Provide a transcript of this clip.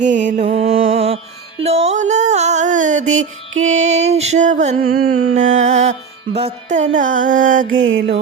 ಲೋಲ ಆದಿ ಕೇಶವನ್ನ ಭಕ್ತನಾಗೆಲೋ.